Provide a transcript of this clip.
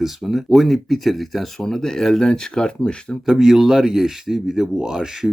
Kısmını oynayıp bitirdikten sonra da elden çıkartmıştım. Tabi yıllar geçti. Bir de bu arşiv